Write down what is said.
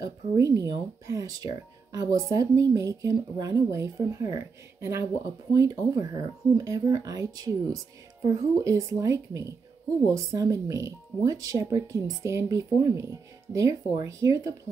A perennial pasture. I will suddenly make him run away from her, and I will appoint over her whomever I choose. For who is like me? Who will summon me? What shepherd can stand before me? Therefore, hear the